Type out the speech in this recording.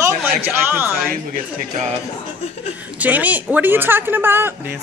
So much on. I can tell you who gets kicked off. Jamie, what are you talking about?